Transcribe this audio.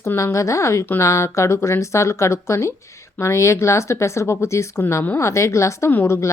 తీసుకున్నాం కదా, అవి 2 సార్లు కడుక్కొని మనం ఏ గ్లాస్తో పెసరపప్పు తీసుకున్నామో అదే గ్లాస్తో 3